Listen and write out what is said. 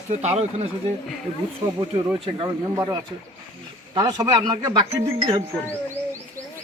তারাও এখানে এসেছে, এই বুথ সভাপতিও রয়েছে, গ্রামের মেম্বারও আছে, তারা সবাই আপনাকে বাকি দিক দিয়ে হেল্প করবে।